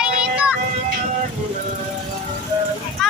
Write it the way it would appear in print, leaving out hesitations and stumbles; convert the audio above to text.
Itu.